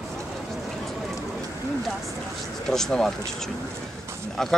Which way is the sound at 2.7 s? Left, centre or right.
Centre.